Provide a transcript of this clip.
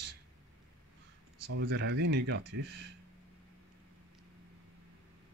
Ça veut dire هذه négatif.